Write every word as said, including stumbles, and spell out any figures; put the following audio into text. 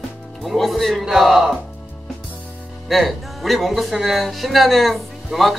몽고스입니다. 네, 우리 몽고스는 신나는 음악.